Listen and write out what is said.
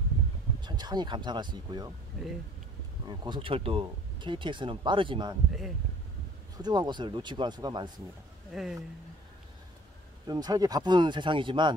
천천히 감상할 수 있고요. 예. 고속철도 KTX는 빠르지만 예. 소중한 것을 놓치고 갈 수가 많습니다. 예. 좀 살기 바쁜 세상이지만.